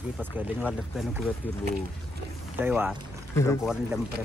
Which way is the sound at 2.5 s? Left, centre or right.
Centre.